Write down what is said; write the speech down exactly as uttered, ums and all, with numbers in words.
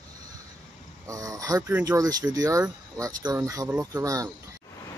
I uh, hope you enjoy this video. Let's go and have a look around.